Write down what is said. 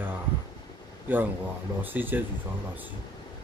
啊，有人話螺絲遮住咗螺絲。